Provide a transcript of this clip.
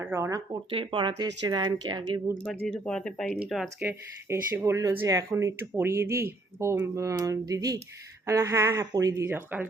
রওনা পড়াতে এসছে রায়ানকে। আগে বুধবার যেহেতু পড়াতে পারিনি, তো আজকে এসে বললো যে এখন একটু পড়িয়ে দিই দিদি। হ্যাঁ হ্যাঁ, পড়িয়ে দিয়ে যাও কাল।